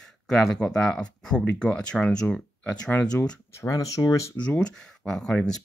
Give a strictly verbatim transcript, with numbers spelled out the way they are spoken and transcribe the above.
Glad I got that. I've probably got a Tyrannosaur, a Tyrannosaur, Tyrannosaurus Zord. Wow, I can't even